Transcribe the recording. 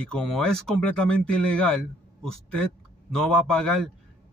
Y como es completamente ilegal, usted no va a pagar.